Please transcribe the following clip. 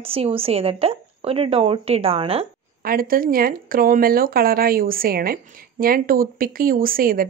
Use ചെയ്തിട്ട് ഒരു dot ഇടാണ്. അടുത്തത് ഞാൻ ക്രോമെല്ലോ കളറാണ് യൂസ് ചെയ്യണേ. ഞാൻ ടൂത്ത് പിക്ക് യൂസ് ചെയ്തിട്ട്.